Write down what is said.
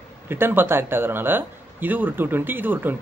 Return பார்த்தா act ஆகிறனால இது ஒரு 220, இது ஒரு 20.